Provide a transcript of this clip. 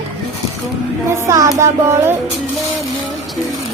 പിന്നെ സാദാ ബോള്.